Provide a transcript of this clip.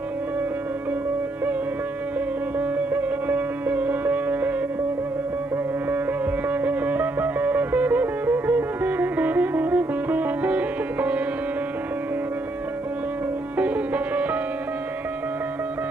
(no speech)